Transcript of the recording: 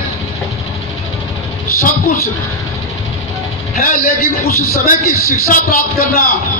सब कुछ है, लेकिन उस समय की शिक्षा प्राप्त करना।